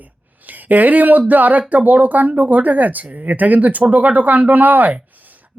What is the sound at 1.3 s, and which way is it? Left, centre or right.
Speech, right.